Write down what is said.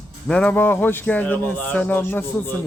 Merhaba, hoş geldiniz. Selam, Merhabalar, hoş nasılsınız?